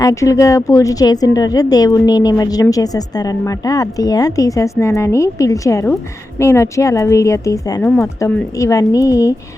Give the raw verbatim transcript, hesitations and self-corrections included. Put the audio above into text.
యాక్చువల్గా పూజ చేసిన రోజు దేవుణ్ణి నిమజ్జనం చేసేస్తారనమాట. అత్తయ్య తీసేస్తున్నానని పిలిచారు, నేను వచ్చి అలా వీడియో తీశాను. మొత్తం ఇవన్నీ.